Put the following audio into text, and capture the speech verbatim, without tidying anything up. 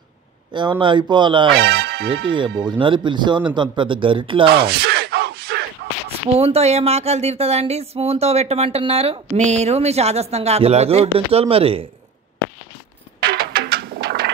ఏమన్నా అయిపోవాలా ఏంటి? భోజనాలు పిలిచావని ఇంత పెద్ద గరిట్లా? స్పూన్తో ఏం ఆకలి తీరుతుందండి? స్పూన్తో పెట్టమంటున్నారు మీరు, మీ శాదస్తం ఇలాగే వడ్డించాలి మరి.